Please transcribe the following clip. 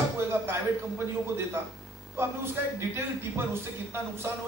होएगा, प्राइवेट कंपनियों को देता, तो हमने उसका एक डिटेल टिपन, उससे कितना नुकसान।